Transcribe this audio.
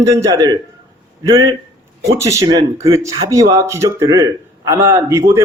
힘든 자들을 고치시는 그 자비와 기적들을 아마.